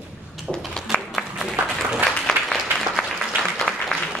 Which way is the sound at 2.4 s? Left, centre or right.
Right.